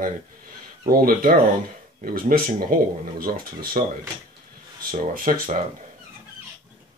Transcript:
I rolled it down, it was missing the hole and it was off to the side. So I fixed that.